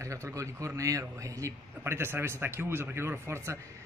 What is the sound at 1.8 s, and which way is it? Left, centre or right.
A man's voice, right.